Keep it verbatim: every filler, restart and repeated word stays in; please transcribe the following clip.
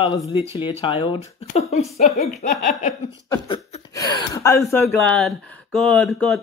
I was literally a child. I'm so glad. I'm so glad. God, God.